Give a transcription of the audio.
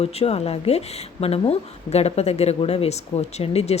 అలాగే మనము గడప దగ్గర కూడా వేసుకోవచ్చు అండి.